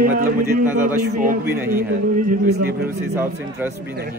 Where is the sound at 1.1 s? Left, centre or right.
Right.